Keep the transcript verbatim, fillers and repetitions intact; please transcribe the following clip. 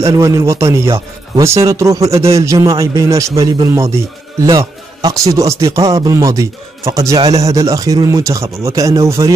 الألوان الوطنية، وسارت روح الأداء الجماعي بين أشبال بلماضي، لا أقصد أصدقاء بلماضي، فقد جعل هذا الأخير المنتخب وكأنه فريق.